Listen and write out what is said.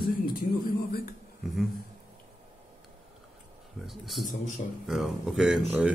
Sehen, das ging auf immer weg. Mhm. Kannst du ausschalten. Ja, okay.